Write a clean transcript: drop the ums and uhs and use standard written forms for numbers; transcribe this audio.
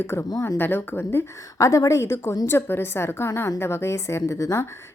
எடுக்கிறோமோ அந்த அளவுக்கு வந்து அதை விட இது கொஞ்சம் பெருசாக இருக்கும். ஆனால் அந்த வகையை சேர்ந்தது தான்.